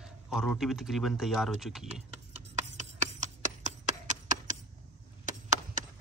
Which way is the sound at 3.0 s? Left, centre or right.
Right.